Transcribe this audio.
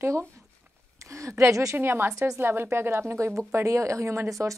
हो। ग्रेजुएशन या masters level पे अगर आपने कोई बुक पढ़ी है ह्यूमन रिसोर्स।